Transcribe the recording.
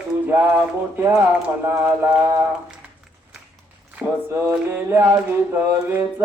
तुझ्या मोठ्या मनाला, फसलेल्या विधवेचा.